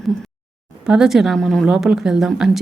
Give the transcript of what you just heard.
పద జన, మనం లోపలికి వెళ్దాం అని.